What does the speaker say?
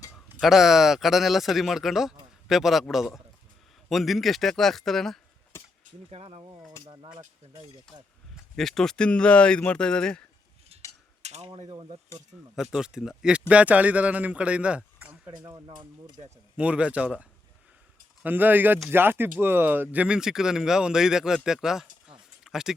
ಕಡನೆಲ್ಲ ಸರಿ ಮಾಡ್ಕೊಂಡು ಪೇಪರ್ ಹಾಕ್ಬಿಡೋದು. ಒಂದು ದಿನಕ್ಕೆ ಎಷ್ಟು ಎಕರೆ ಹಾಕ್ಸ್ತಾರೆ ಅಣ್ಣ? ದಿನಕಣ ನಾವು ಒಂದು 4ರಿಂದ 5 ಎಕರೆ. ಎಷ್ಟು ವರ್ಷದಿಂದ ಇದು ಮಾಡ್ತಾ ಇದ್ದಾರೆ? ನಾವು ಅಣ್ಣ ಇದು ಒಂದು 10 ವರ್ಷದಿಂದ. 10 ವರ್ಷದಿಂದ. ಎಷ್ಟು ಬ್ಯಾಚ್ ಆಳಿದಾರಣ್ಣ ನಿಮ್ಮ ಕಡೆಯಿಂದ? ನಮ್ಮ ಕಡೆಯಿಂದ ಒಂದು ಮೂರು ಬ್ಯಾಚ್ ಅದ. ಮೂರು ಬ್ಯಾಚ್ ಅವರ. ಅಂದ್ರೆ ಈಗ ಜಾಸ್ತಿ ಜಮೀನು ಸಿಕ್ಕರೆ ನಿಮ್ಗೆ ಒಂದು 5 ಎಕರೆ, 10 ಎಕರೆ ಅಷ್ಟಕ್ಕೆ.